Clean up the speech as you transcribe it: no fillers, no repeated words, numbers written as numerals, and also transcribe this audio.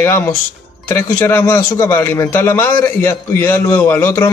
Agregamos 3 cucharadas más de azúcar para alimentar la madre y ya luego al otro